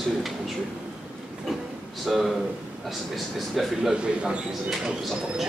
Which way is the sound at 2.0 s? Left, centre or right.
Centre.